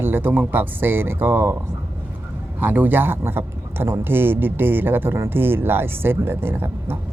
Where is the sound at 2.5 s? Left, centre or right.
Right.